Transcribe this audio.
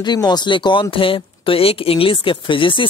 Henry Mosley कौन थे? तो एक इंग्लिश के फिजिसिस्ट।